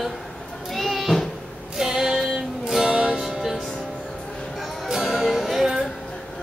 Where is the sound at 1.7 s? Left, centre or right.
Centre.